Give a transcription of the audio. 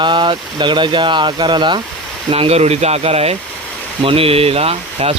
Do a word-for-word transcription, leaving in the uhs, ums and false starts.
दगडाच्या आकाराला नांगरहोडीचा आकार आहे, म्हणून हिला ह्या.